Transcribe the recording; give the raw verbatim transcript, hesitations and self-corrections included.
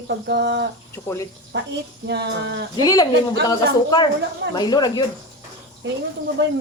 Pagka Chocolate. pait nga. Dili lang nimo butang og asukar. Wala man. Milo ra gyud. Kaya ingon tong babae.